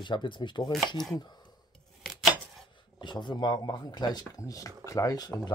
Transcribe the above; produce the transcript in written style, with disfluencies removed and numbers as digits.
Ich habe jetzt mich doch entschieden. Ich hoffe, wir machen gleich nicht gleich im